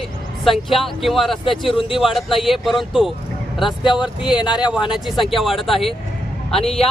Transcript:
संख्या किंवा रस्त्याची रुंदी वाढत नाहीये, परंतु रस्त्यावरती येणाऱ्या वाहनाची संख्या वाढत आहे आणि या.